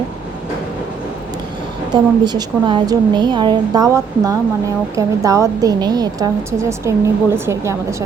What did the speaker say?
তেমন বিশেষ কোনো আয়োজন নেই। আর দাওয়াত না, মানে ওকে আমি দাওয়াত দিই নাই, এটা হচ্ছে জাস্ট এমনি বলেছি আর কি আমাদের সাথে।